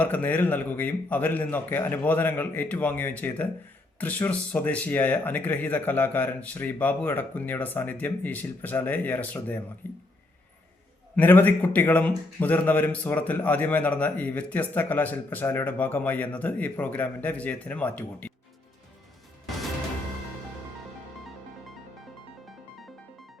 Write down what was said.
അവർക്ക് നേരിൽ നൽകുകയും അവരിൽ നിന്നൊക്കെ അനുബോധനങ്ങൾ ഏറ്റുവാങ്ങുകയും ചെയ്ത് തൃശൂർ സ്വദേശിയായ അനുഗ്രഹീത കലാകാരൻ ശ്രീ ബാബു എടക്കുന്നിയുടെ സാന്നിധ്യം ഈ ശില്പശാലയെ ഏറെ ശ്രദ്ധേയമാക്കി. നിരവധി കുട്ടികളും മുതിർന്നവരും സൂറത്തിൽ ആദ്യമായി നടന്ന ഈ വ്യത്യസ്ത കലാശില്പശാലയുടെ ഭാഗമായി എന്നത് ഈ പ്രോഗ്രാമിന്റെ വിജയത്തിന് മാറ്റുകൂട്ടി.